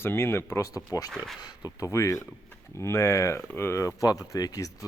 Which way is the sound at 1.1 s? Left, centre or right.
Centre.